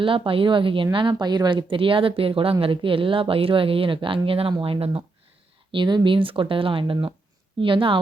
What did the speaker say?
எல்லா பயிர் வகை, என்னென்ன பயிர் வகை தெரியாத பேர் கூட அங்கே இருக்குது. எல்லா பயிர் வகையும் இருக்குது. அங்கேயே தான் நம்ம வாங்கிட்டு வந்தோம். இதுவும் பீன்ஸ் கொட்டை இதெல்லாம் வாங்கிட்டு வந்தோம். இங்கே வந்து.